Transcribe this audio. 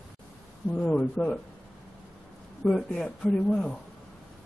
Well, we've got it worked out pretty well.